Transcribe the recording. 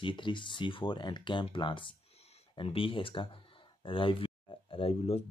C3, C4 and CAM plants. And B है इसका ribulose.